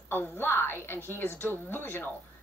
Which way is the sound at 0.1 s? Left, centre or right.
Left.